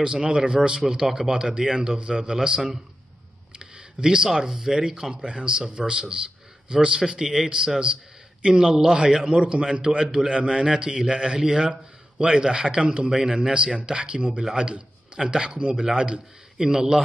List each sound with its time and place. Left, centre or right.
0.0 s a man's voice: right
8.6 s a man's voice: centre